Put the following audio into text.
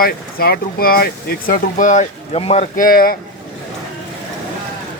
60 रुपये, 61 रुपये, MRK.